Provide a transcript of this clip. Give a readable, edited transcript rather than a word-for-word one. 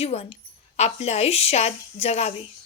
जीवन आपल्या आयुष्यात जगावे.